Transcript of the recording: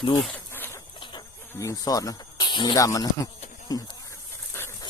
ดู ยิงซอดนะ นี่ด้ามมันนะ